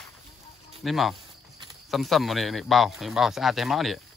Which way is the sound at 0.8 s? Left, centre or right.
Centre.